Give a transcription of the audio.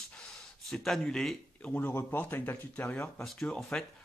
C'est annulé, on le reporte à une date ultérieure parce que en fait,